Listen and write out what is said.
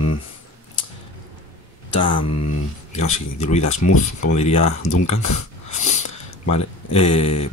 Tan, digamos así, diluida, smooth, como diría Duncan, ¿vale?